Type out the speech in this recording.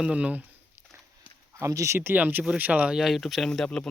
बंधूंनो, आमची शेती आमची प्रयोगशाळा या यूट्यूब चॅनलमध्ये आपलं.